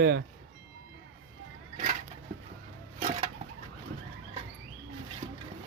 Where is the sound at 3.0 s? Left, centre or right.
Right.